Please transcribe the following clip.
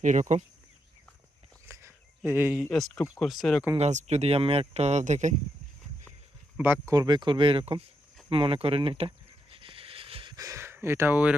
এরকম এই স্ট্রোক করছে এরকম গাছ যদি আমি একটা দেখাই, বাক করবে করবে এরকম মনে করেন এটাও।